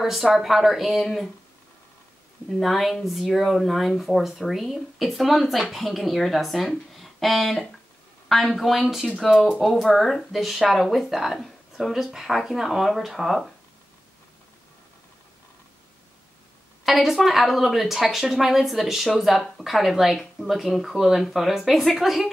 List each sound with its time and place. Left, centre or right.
0.0 s speech: centre
2.6 s speech: centre
16.8 s speech: centre